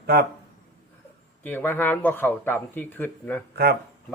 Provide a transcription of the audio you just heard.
ครับ เก่งว่าหารบ่เข้าตามที่คิดนะ ครับ